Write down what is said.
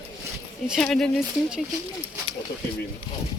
İçeride resmini çekelim mi?